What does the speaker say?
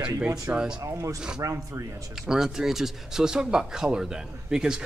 Yeah, you want size? Almost around 3 inches. Around 3 inches. So let's talk about color then, because